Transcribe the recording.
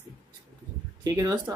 ठीक है दोस्तों।